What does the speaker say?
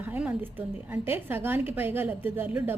సహాయం అందిస్తుంది. అంటే సగానికి పైగా లబ్ధిదారులు.